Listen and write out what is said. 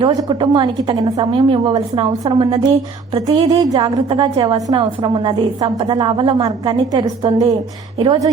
రోజు కుటుంబానికి తగిన సమయం ఇవ్వవలసిన అవసరం ఉన్నది. ప్రతిదీ జాగ్రత్తగా చేయవలసిన అవసరం ఉన్నది. సంపద లాభాల మార్గాన్ని తెరుస్తుంది. ఈరోజు.